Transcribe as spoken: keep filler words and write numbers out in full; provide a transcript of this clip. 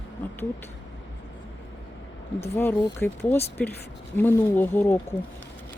А тут два роки поспіль, минулого року.